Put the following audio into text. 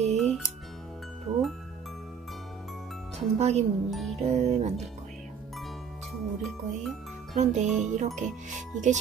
개로 점박이 무늬를 만들 거예요. 저 오릴 거예요. 그런데 이렇게 이게.